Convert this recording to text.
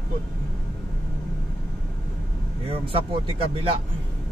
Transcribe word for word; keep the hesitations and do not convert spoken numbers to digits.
Yung Zapote kabila.